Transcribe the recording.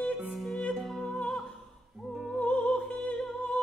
つけたお部屋。